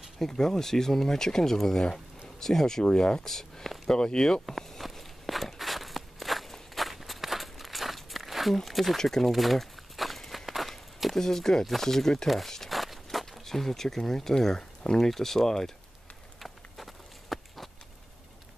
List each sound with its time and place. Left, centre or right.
0.2 s speech: centre
3.3 s speech: centre
4.5 s walk: centre
8.5 s speech: centre
9.3 s walk: centre
11.6 s speech: centre
12.3 s a sound: centre
15.0 s speech: centre
16.3 s a sound: centre